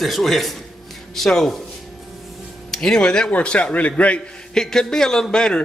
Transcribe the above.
This with. So anyway, that works out really great. It could be a little better.